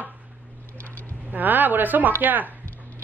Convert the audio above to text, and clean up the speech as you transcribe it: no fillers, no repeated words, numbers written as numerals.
Đó, bộ đồ số 1 chưa?